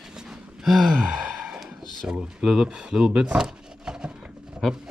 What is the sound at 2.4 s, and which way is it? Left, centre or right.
Speech, centre.